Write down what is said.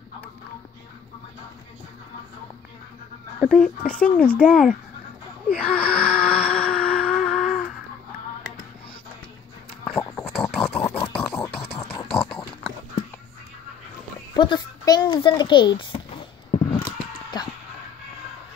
The thing is dead. Yeah. Put the things in the cage. Go.